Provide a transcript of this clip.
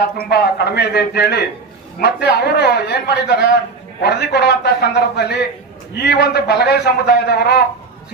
ತುಂಬಾ ಕಡಿಮೆ ಇದೆ ಅಂತ ಹೇಳಿ. ಮತ್ತೆ ಅವರು ಏನ್ ಮಾಡಿದ್ದಾರೆ, ವರದಿ ಕೊಡುವಂತ ಸಂದರ್ಭದಲ್ಲಿ ಈ ಒಂದು ಬಲಗೈ ಸಮುದಾಯದವರು.